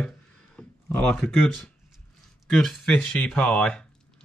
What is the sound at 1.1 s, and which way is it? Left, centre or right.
Speech, centre.